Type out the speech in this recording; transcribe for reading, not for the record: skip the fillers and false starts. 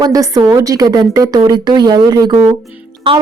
ಒಂದು ಸೋಜಿಗದಂತೆ ತೋರಿತು ಎಲ್ರಿಗೂ.